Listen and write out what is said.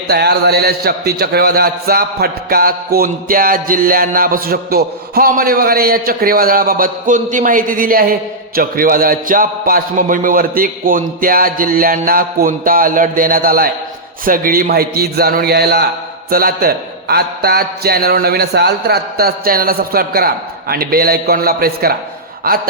तयार झालेल्या शक्ती चक्रीवादळाचा फटका कोणत्या जिल्ह्यांना बसू शकतो? हवामान विभागाने या चक्रीवादळाबाबत कोणती माहिती दिली आहे? चक्रीवादळाच्या पार्श्वभूमीवरती कोणत्या जिल्ह्यांना कोणता अलर्ट देण्यात आलाय? सगळी माहिती जाणून घ्यायला चला तर आता चॅनलवर नवीन असाल तर आत्ताच चॅनलला सबस्क्राईब करा आणि बेल आयकॉनला प्रेस करा. आता.